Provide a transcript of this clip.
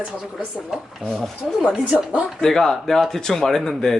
자주 그랬었나? 어. 그 정도는 아니지 않나? 내가 대충 말했는데.